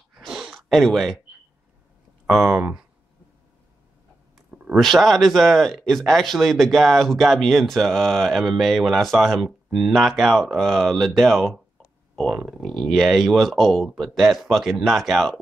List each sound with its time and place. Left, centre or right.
0.3 s a sound: centre
0.6 s speech: centre
2.2 s speech: centre
4.5 s a sound: centre
4.7 s speech: centre
12.3 s speech: centre